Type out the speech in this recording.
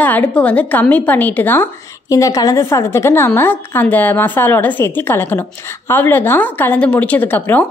அடுப்பு வந்து கம்மி பண்ணிட்டு தான் இந்த கலந்த சாதத்துக்கு நாம் அந்த மசாலோட சேர்த்து கலக்கணும். அவ்வளோதான். கலந்து முடிச்சதுக்கப்புறம்.